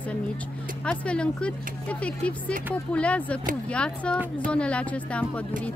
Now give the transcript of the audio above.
Mici, astfel încât efectiv se populează cu viață zonele acestea împădurite.